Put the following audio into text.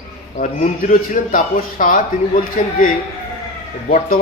মন্ত্রীও ছিলেন তাপস সাহা, তিনি বলছেন যে বর্তমান।